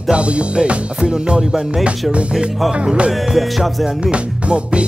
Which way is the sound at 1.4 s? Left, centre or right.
Centre.